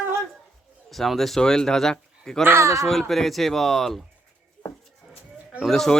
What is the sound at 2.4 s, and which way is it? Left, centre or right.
Speech, right.